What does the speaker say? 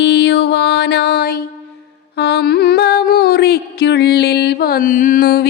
ചെയ്യുവാനായി അമ്മ മുറിക്കുള്ളിൽ വന്നു.